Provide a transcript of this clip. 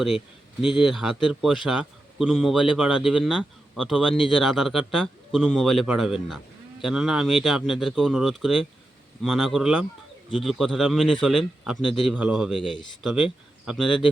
করে নিজের হাতের পয়সা কোনো মোবাইলে পাঠা দেবেন না, অথবা নিজের আধার কার্ডটা কোনো মোবাইলে পাঠাবেন না। কেননা আমি এটা আপনাদেরকে অনুরোধ করে মানা করলাম, যদি কথাটা মেনে চলেন আপনাদেরই ভালো হবে গাইস। তবে আপনারা।